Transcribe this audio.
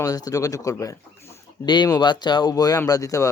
আমাদের সাথে যোগাযোগ করবেন। ডিম ও বাচ্চা উভয়ে আমরা দিতে পারবো।